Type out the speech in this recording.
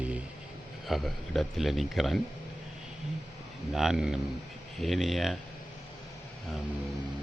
இடத்தில் நிற்கிறேன். நான் ஏனைய.